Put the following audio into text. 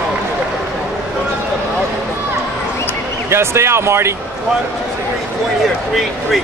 You gotta stay out, Marty. 1, 2, 3, point here. 3, 3.